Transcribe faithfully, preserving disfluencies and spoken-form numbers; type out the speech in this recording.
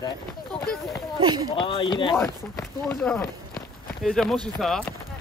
ああ、いいね。即答じゃん。え、じゃあもしさ。